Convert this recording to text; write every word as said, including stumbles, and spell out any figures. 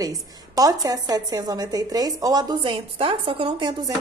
Pode ser a setecentos e noventa e três ou a duzentos, tá? Só que eu não tenho a duzentos.